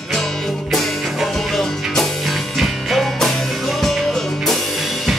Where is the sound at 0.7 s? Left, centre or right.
Centre.